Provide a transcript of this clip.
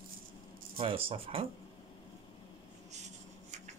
هاي الصفحة.